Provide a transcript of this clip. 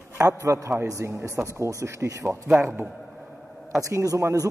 Advertising ist das große Stichwort, Werbung. Als ging es um eine